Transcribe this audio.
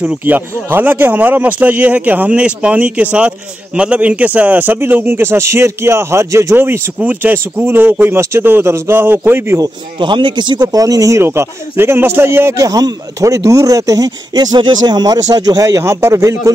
शुरू किया। हालांकि हमारा मसला ये है कि हमने इस पानी के साथ मतलब इनके सभी लोगों के साथ शेयर किया, हर जो भी स्कूल, चाहे स्कूल हो, कोई मस्जिद हो, दरसगाह हो, कोई भी हो, तो हमने किसी को पानी नहीं रोका। लेकिन मसला ये है कि हम थोड़ी दूर रहते हैं, इस वजह से हमारे साथ जो है यहाँ पर बिल्कुल।